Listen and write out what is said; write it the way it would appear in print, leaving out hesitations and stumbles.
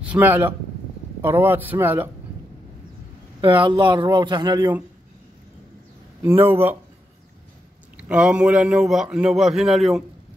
سمعلة روات سمعلة. يا الله الرواوت إحنا اليوم. النوبة، مولا النوبة، النوبة فينا اليوم.